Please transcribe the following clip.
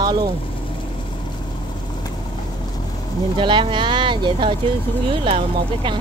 Luôn. Nhìn xà lan á vậy thôi chứ xuống dưới là một cái căn.